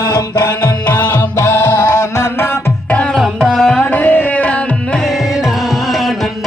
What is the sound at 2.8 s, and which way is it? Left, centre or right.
Tabla, left.